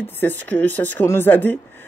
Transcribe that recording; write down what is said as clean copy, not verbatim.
C'est ce qu'on nous a dit.